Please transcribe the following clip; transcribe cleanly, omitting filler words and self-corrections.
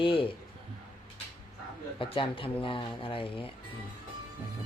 ประจำทำงานอะไรอย่างเงี้ย